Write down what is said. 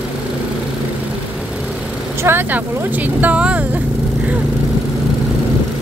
Cho chả có lũ chín to.